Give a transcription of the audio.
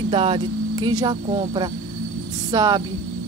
Quem já compra sabe.